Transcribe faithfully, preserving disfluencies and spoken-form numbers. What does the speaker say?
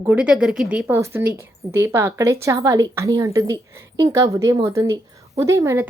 గుడి దగ్గరికి దీప వస్తుంది. దీప అక్కడే చావాలి అని అంటుంది. ఇంకా ఉదయం అవుతుంది. ఉదయం అయిన.